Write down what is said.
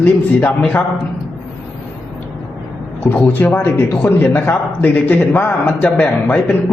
ลิ่มสีดำไหมครับ คุณครูเชื่อว่าเด็กๆทุกคนเห็นนะครับ เด็กๆจะเห็นว่ามันจะแบ่งไว้เป็น